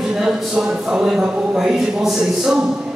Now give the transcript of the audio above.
Né, o senhor falou ainda há pouco aí, de Conceição.